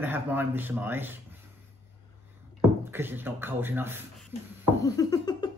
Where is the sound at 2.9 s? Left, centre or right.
Centre.